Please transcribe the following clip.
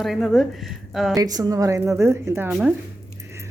പറയുന്നത് ലൈറ്റ്സ് എന്ന് പറയുന്നത് ഇതാണ്.